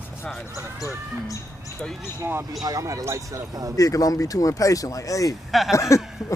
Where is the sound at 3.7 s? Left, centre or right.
Left.